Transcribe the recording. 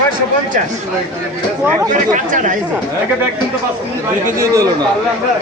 650। 2 KG দিল না।